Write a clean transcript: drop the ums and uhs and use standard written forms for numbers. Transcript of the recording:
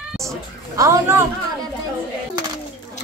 Oh no.